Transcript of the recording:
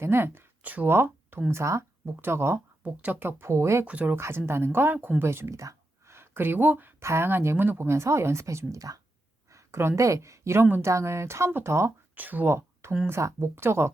때는 주어, 동사, 목적어, 목적격 보어의 구조를 가진다는 걸 공부해 줍니다. 그리고 다양한 예문을 보면서 연습해 줍니다. 그런데 이런 문장을 처음부터 주어, 동사, 목적어.